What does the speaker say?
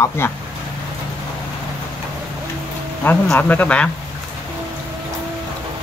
Nha. Ngon số 1 đây các bạn.